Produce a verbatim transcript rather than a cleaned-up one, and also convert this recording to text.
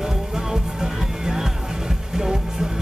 Soul on fire. Don't try.